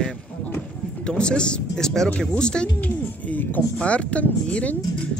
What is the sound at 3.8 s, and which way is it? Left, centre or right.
Speech, left.